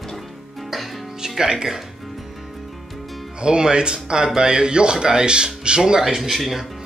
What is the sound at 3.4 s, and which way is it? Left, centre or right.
Speech, right.